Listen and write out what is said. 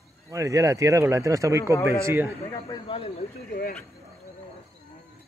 Bueno, el Día de la Tierra, pero la gente no está muy convencida. Venga, pues, vale, lo suyo, vean.